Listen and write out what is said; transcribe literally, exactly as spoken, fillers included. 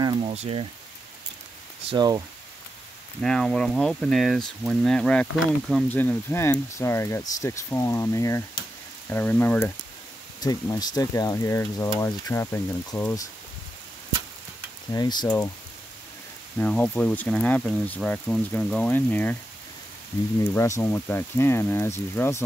Animals here. So now what I'm hoping is when that raccoon comes into the pen, sorry, I got sticks falling on me here. Gotta remember to take my stick out here because otherwise the trap ain't gonna close. Okay, so now hopefully what's gonna happen is the raccoon's gonna go in here and he's gonna be wrestling with that can, and as he's wrestling